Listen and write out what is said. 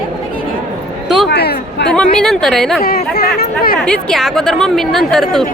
तू तू mummy नंतर आहे ना? तीच की, अगोदर मम्मी नंतर तू.